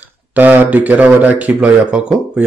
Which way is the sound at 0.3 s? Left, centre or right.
Right.